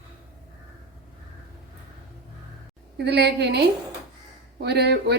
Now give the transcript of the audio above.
ഇതിലേക്ക് ഇനി ഒരു